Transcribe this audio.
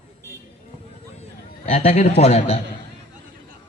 অ্যাটাকের পর অ্যাটাক।